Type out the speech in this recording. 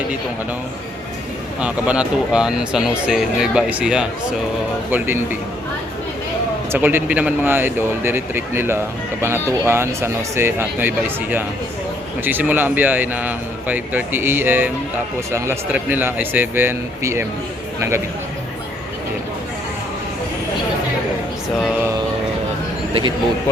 Ditong ano, Cabanatuan, San Jose, Nueva Ecija. So Golden Bee. Sa Golden Bee naman mga idol, direct trip nila Cabanatuan, San Jose at Nueva Ecija. Magsisimula ang biyahe ng 5:30 AM, tapos ang last trip nila ay 7 PM ng gabi. Ayan. So, ticket booth.